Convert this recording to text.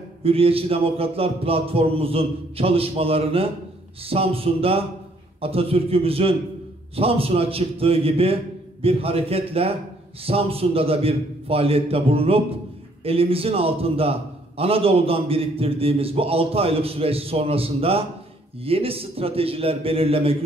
Hürriyetçi Demokratlar Platformumuzun çalışmalarını Samsun'da Atatürk'ümüzün Samsun'a çıktığı gibi bir hareketle Samsun'da da bir faaliyette bulunup elimizin altında Anadolu'dan biriktirdiğimiz bu 6 aylık süreç sonrasında yeni stratejiler belirlemek.